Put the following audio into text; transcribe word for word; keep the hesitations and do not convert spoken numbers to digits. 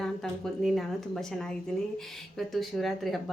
ಅಂತ ಅನ್ಕೊತೀನಿ. ನಾನು ತುಂಬ ಚೆನ್ನಾಗಿದ್ದೀನಿ. ಇವತ್ತು ಶಿವರಾತ್ರಿ ಹಬ್ಬ.